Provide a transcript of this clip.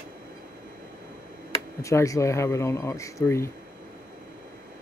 Which actually I have it on aux 3.